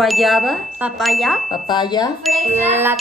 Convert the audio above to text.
Guayaba. Papaya. Papaya. Fresa.